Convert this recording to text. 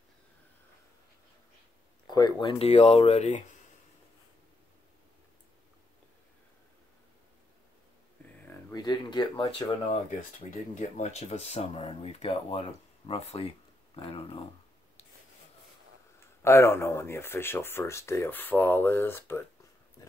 Quite windy already. And we didn't get much of an August. We didn't get much of a summer. And we've got what, roughly, I don't know. I don't know when the official first day of fall is, but it